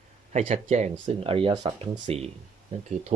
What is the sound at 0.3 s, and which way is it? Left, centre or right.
Speech, right.